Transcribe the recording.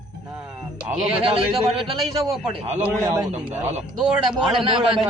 ના. એ લઈ હાલો, બધા લઈ જઈએ. જવાનો એટલે લઈ જવો પડે. હાલો, હું આવું તમ તાર, હાલો. દોરડા બોરડા ના બાંધવા.